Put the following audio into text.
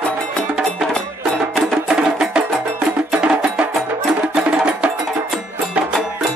(no speech)